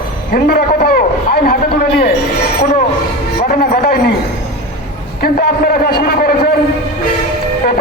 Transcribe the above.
হিন্দুরা কোথাও আইন হাতে তুলে নিয়ে কোনো ঘটনা ঘটায়নি, কিন্তু আপনারা যা শুরু করেছেন।